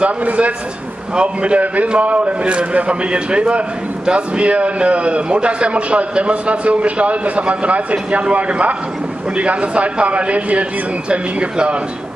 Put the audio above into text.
Zusammengesetzt, auch mit der Wilma oder mit der Familie Treber, dass wir eine Montagsdemonstration gestalten. Das haben wir am 13. Januar gemacht und die ganze Zeit parallel hier diesen Termin geplant.